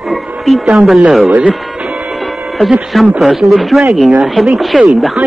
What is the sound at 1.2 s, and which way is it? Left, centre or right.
Speech, right.